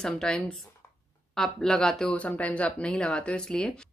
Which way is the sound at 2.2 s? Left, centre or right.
Left.